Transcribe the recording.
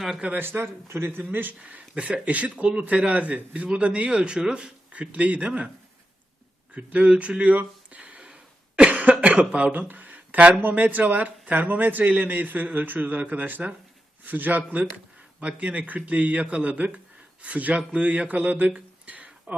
Arkadaşlar türetilmiş. Mesela eşit kollu terazi. Biz burada neyi ölçüyoruz? Kütleyi, değil mi? Kütle ölçülüyor. Pardon. Termometre var. Termometre ile neyi ölçüyoruz arkadaşlar? Sıcaklık. Bak yine kütleyi yakaladık. Sıcaklığı yakaladık.